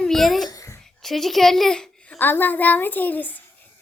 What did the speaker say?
Bir yere çocuk öldü. Allah rahmet eylesin.